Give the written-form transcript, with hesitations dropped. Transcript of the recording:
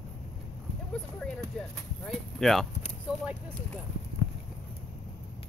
It wasn't very energetic, right? Yeah. So like this is better.